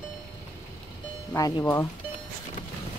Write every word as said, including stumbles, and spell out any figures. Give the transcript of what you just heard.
Manual.